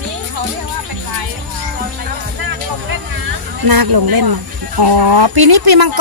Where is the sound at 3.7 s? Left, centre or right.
Right.